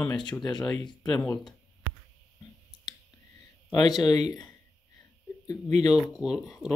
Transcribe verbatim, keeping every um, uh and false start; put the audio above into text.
Mai știu deja, e prea mult. Aici e video cu.